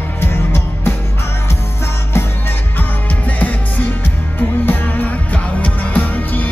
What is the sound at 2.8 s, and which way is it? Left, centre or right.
Music, left.